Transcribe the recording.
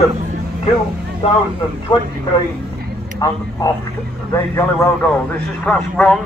2023, and off they jolly well go. This is class 1.